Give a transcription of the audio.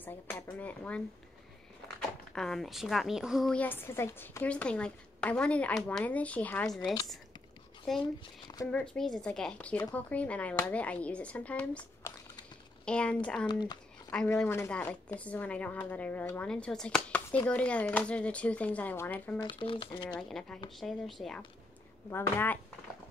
Like a peppermint one. She got me, oh yes, because like, here's the thing, like, I wanted this. She has this thing from Burt's Bees. It's like a cuticle cream, and I love it. I use it sometimes. And I really wanted that. Like, this is the one I don't have that I really wanted. So it's like, they go together. Those are the two things that I wanted from Burt's Bees, and they're like in a package together. So yeah, love that.